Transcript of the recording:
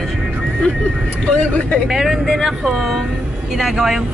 Meron din akong ginagawa yung